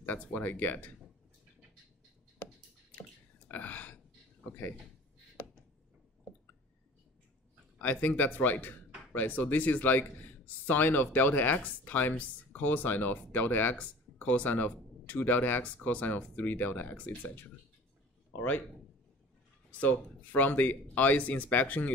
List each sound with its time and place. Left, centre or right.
0.0 s speech: left
3.0 s drip: left
4.5 s speech: left
7.8 s speech: left
19.8 s speech: left